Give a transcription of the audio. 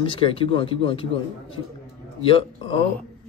Be scared. Keep going, keep going, keep going. Yep. Oh.